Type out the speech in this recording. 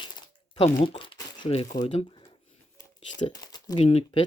Pamuk. Şuraya koydum. İşte günlük pet.